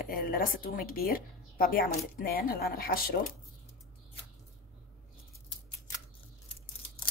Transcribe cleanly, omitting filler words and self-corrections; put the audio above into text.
الراس الثوم كبير فبيعمل اثنين. هلا أنا رح اقشره.